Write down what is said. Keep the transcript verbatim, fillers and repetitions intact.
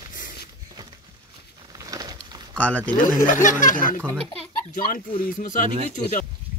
काला तिल है महीना के लोड़े की आंखों में। जानपुरी इसमें शादी की चूता।